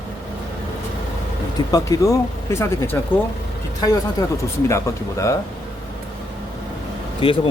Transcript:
뒷바퀴도 휠 상태 괜찮고 뒷 타이어 상태가 더 좋습니다. 앞바퀴보다. 뒤에서.